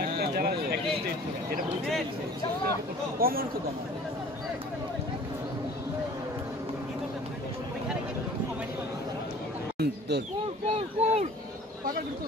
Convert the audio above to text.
যারা কমন তো কমন।